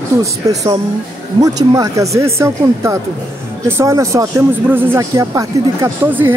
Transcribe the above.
Pessoal, multimarcas, esse é o contato. Pessoal, olha só, temos blusas aqui a partir de R$ 14.